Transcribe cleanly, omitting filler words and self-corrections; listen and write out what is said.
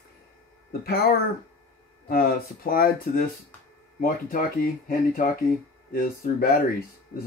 The power supplied to this walkie-talkie, HandyTalkie, is through batteries.